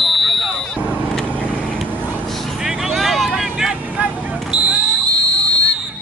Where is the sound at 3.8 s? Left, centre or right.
Right.